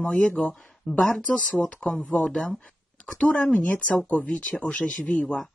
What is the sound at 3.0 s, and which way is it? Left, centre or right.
Speech, left.